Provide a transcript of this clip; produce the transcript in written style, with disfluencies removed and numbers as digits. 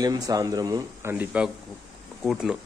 சாயந்தரமும் கண்டிப்பாக கூட்டணும்.